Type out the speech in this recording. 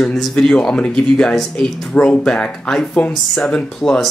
In this video, I'm going to give you guys a throwback iPhone 7 Plus.